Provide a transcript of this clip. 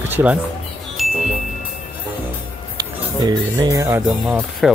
Kecilan. Ini ada Marvel.